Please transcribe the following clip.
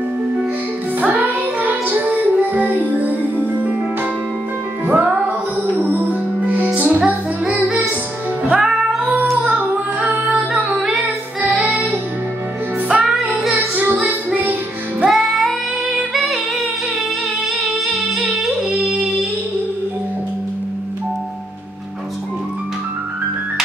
If I ain't got you with me, baby. Whoa, so nothing in this whole world don't mean a thing if I ain't got you with me, baby. That was cool.